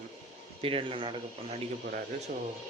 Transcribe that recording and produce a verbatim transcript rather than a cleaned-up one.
பீரியடில் நடக்க நடிக்க போகிறாரு. ஸோ.